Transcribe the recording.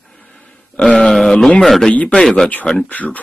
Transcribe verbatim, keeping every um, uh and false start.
呃，隆美尔这一辈子全支出。